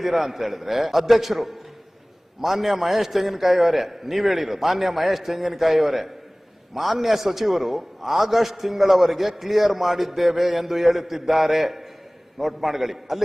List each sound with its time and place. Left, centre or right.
0.0 s a man's voice: centre